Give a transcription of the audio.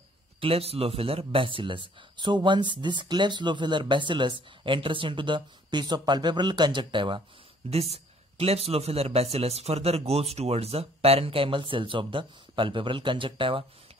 Klebs-Loeffler bacillus. So once this Klebs-Loeffler bacillus enters into the piece of palpebral conjunctiva, this Klebs-Loeffler bacillus further goes towards the parenchymal cells of the palpebral conjunctiva.